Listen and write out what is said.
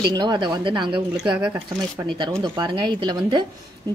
அதை வந்து நாங்கள் உங்களுக்காக கஸ்டமைஸ் பண்ணி தரோம். இந்த பாருங்கள், இதில் வந்து.